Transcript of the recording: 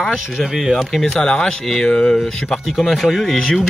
J'avais imprimé ça à l'arrache et je suis parti comme un furieux et j'ai oublié.